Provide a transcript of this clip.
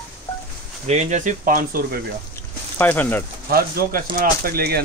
Range है सिर्फ 500 रुपये भैया। 500। हर जो कस्टमर आज तक ले गया।